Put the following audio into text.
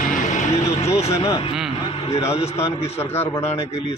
ये जो जोश है ना, ये राजस्थान की सरकार बढ़ाने के लिए।